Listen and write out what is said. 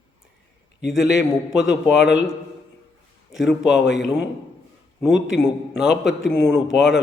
இதிலே 30 பாடல் திருப்பாவையிலும் 143 பாடல்.